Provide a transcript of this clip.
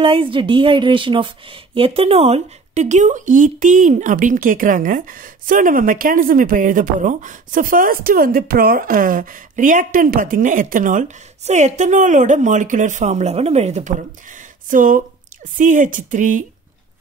Dehydration of ethanol to give ethene அப்படின்னு கேட்குறாங்க. So நம்ம மெக்கானிசம் இப்போ எழுத போகிறோம். ஸோ ஃபர்ஸ்ட்டு வந்து ரியாக்டன் பார்த்தீங்கன்னா எத்தனால். ஸோ எத்தனாலோட மாலிகுலர் ஃபார்முலாவை நம்ம எழுத போகிறோம். So CH3.